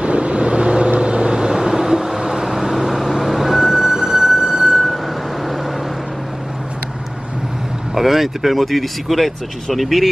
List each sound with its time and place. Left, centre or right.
0.0 s vehicle: right; by 4.7 s centre
7.9 s speech: centre